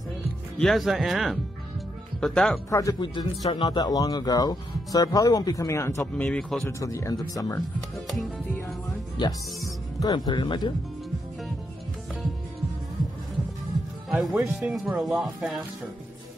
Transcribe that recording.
Yes, I am. But that project we didn't start not that long ago, so I probably won't be coming out until maybe closer to the end of summer. The pink DIY? Yes. Go ahead and put it in, my dear. I wish things were a lot faster.